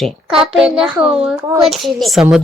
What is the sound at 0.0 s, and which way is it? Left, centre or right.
A woman's voice, centre.